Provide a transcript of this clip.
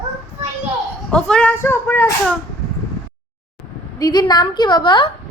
ওপরে আসো, ওপরে আসো। দিদির নাম কি বাবা?